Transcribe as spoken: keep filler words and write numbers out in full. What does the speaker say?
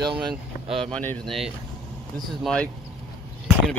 Gentlemen, uh, my name is Nate. This is Mike. He's gonna be